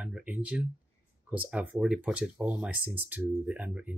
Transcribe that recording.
Unreal Engine, because I've already ported all my scenes to the Unreal Engine.